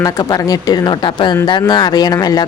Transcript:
എന്നൊക്കെ പറഞ്ഞിട്ടിരുന്നു കേട്ടോ. അപ്പോൾ എന്താണെന്ന് അറിയണം. എല്ലാ.